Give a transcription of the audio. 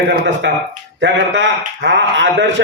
करत असतात. त्याकरता हा आदर्श.